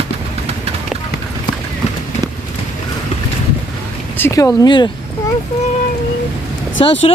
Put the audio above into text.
Çık oğlum, yürü. Sen süre.